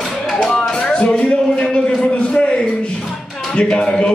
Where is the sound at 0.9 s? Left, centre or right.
Left.